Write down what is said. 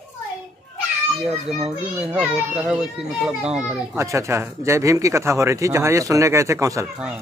यह जमौली में है होता है वैसी मतलब गांव भरे। अच्छा अच्छा, जय भीम की कथा हो रही थी। हाँ, जहाँ ये सुनने गए थे कौशल। हाँ।